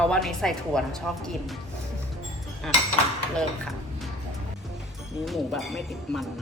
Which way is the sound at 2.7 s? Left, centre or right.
Centre.